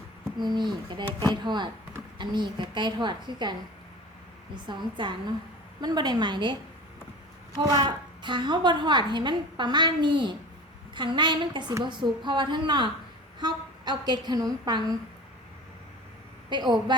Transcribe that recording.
มื้อนี้ก็ได้ไก่ทอด อันนี้ก็ไก่ทอดคือกัน มีสองจานเนาะ มันบ่ได้ไหม้เด้ เพราะว่าถ้าเฮาบ่ทอดให้มันประมาณนี้ ข้างในมันก็สิบ่สุก เพราะว่าข้างนอกเฮาเอาเกล็ดขนมปัง ไปโอบไว้